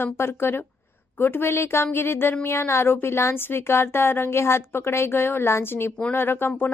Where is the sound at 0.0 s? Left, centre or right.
Left.